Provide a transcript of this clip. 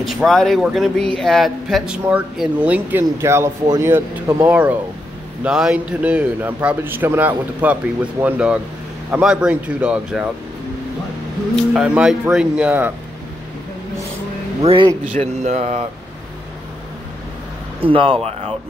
It's Friday. We're going to be at PetSmart in Lincoln, California tomorrow, 9 to noon. I'm probably just coming out with the puppy with one dog. I might bring two dogs out. I might bring Riggs and Nala out.